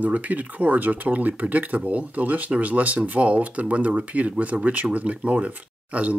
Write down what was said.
The repeated chords are totally predictable, the listener is less involved than when they're repeated with a richer rhythmic motive, as in